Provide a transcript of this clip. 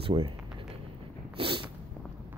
Way.